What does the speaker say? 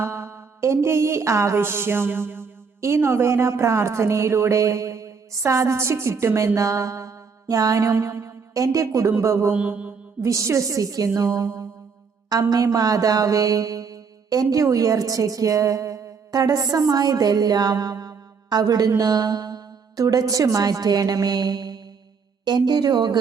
എൻ്റെ ഈ ആവശ്യം ഈ നൊവേന പ്രാർത്ഥനയിലൂടെ സാധിച്ചു കിട്ടുമെന്ന് ഞാനും എൻ്റെ കുടുംബവും വിശ്വസിക്കുന്നു. അമ്മേ മാതാവേ, എൻ്റെ ഉയർച്ചയ്ക്ക് തടസ്സമായതെല്ലാം അവിടുന്ന് തുടച്ചു മാറ്റണമേ. എൻ്റെ രോഗ.